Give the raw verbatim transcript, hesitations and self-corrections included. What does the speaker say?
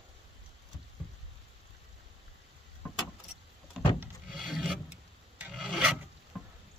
(no speech)